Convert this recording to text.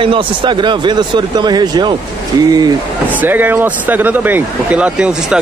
Em nosso Instagram, Venda Sooretama Região. E segue aí o nosso Instagram também, porque lá tem os Instagram.